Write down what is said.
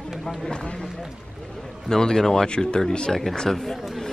No one's gonna watch your 30 seconds of